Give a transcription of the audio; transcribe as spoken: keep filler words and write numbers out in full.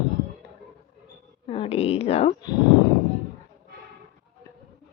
ನೋಡಿ ಈಗ.